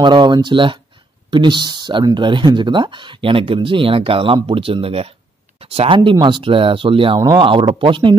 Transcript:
வரவா வந்துச்சுல பினிஷ் அப்படின்ற ரேஞ்சுக்கு தான் எனக்கு இருந்துச்சு. எனக்கு அதெல்லாம் பிடிச்சிருந்துங்க. சாண்டி மாஸ்டரை சொல்லி ஆகணும். அவரோட போர்ஷனை.